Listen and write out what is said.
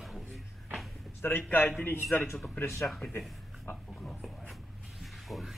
そしたら一回相手に膝でちょっとプレッシャーかけて、あ、僕のこう。